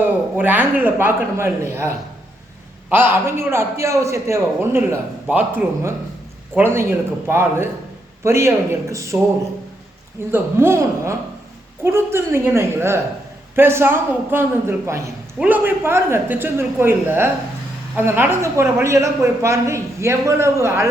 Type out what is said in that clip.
ஒரு ஆங்கிளில் பார்க்கணுமா இல்லையா? அவங்களோட அத்தியாவசிய தேவை ஒன்றும் இல்லை, பாத்ரூமு, குழந்தைங்களுக்கு பால், பெரியவங்களுக்கு சோறு, இந்த மூணும் கொடுத்துருந்தீங்கன்னு வைங்களேன், பேசாமல் உட்கார்ந்து இருந்திருப்பாங்க. உள்ளே போய் பாருங்கள், திருச்செந்தூர் கோயிலில் அந்த நடந்து போகிற வழியெல்லாம் போய் பாருங்கள், எவ்வளவு.